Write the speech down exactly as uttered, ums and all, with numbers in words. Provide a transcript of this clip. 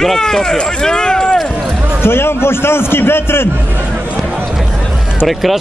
Град София. Стоян Боштански Ветрен. Прекрасно.